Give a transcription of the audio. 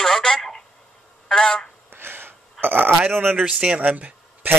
Okay? Hello? I don't understand. I'm